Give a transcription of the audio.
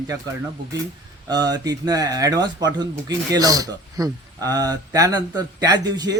यांच्याकडनं booking तिथनं advance पाठवून booking केलं होतं. त्यानंतर त्याच दिवशी.